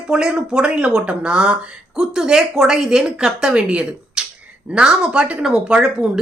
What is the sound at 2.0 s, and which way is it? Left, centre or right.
Speech, centre.